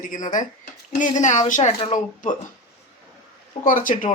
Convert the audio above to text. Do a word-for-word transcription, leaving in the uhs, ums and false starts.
ഇരിക്കുന്നത്. ഇനി ഇതിനാവശ്യമായിട്ടുള്ള ഉപ്പ് ഉപ്പ് കുറച്ചിട്ട്.